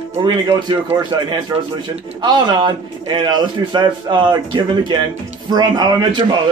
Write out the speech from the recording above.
But we're going to go to, of course, enhanced resolution, on, and let's do Thanksgiving again from How I Met Your Mother.